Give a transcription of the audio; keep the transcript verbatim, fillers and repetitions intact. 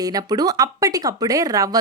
లేనప్పుడు అప్పటికప్పుడే రవ్వ.